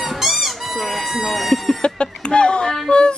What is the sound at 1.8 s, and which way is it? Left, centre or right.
Speech, left.